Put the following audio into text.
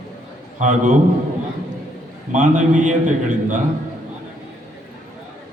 ಹಾಗೂ ಮಾನವೀಯತೆಗಳಿಂದ.